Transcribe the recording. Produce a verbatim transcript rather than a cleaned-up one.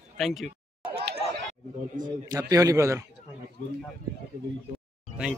Thank you. Happy Holi, brother. Thank.